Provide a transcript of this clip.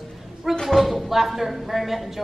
Rid the world of laughter, merriment, and joy.